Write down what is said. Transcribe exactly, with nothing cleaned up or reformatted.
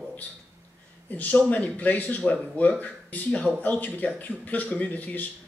In so many places where we work, we see how L G B T I Q plus communities